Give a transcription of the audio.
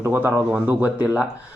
ಇಟ್ಕೋತಾರೋ ಅದು ಒಂದು ಗೊತ್ತಿಲ್ಲ.